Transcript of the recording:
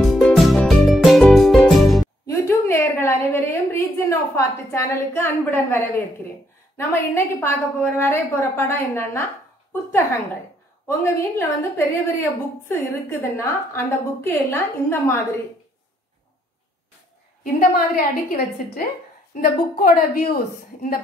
YouTube நேயர்கள் அனைவரையும் region of art சேனலுக்கு அன்புடன் வரவேற்கிறேன். நம்ம இன்னைக்கு பார்க்க போற வரைய போற படம் என்னன்னா புத்தகங்கள். உங்க வீட்டுல வந்து பெரிய பெரிய புக்ஸ் இருக்குதுன்னா அந்த புக்கை எல்லாம் இந்த மாதிரி அடுக்கி வச்சுட்டு இந்த புக்கோட வியூஸ், இந்த